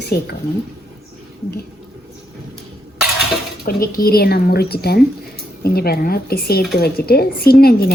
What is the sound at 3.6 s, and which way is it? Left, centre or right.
A woman's voice, left.